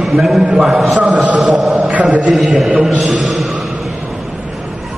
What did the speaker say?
能晚上的时候看得见一点东西。